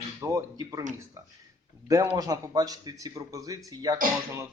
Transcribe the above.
До Діпроміста. Де можна побачити ці пропозиції, як можна